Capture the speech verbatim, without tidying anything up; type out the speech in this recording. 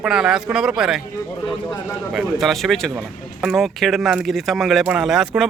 पण आलाय. आज कुणाबरोबर पायरा आहे? बरं, चला, शुभेच्छा तुम्हाला. नो खेड नांदगिरीचा मंगळे पण आलाय. आज कुणा?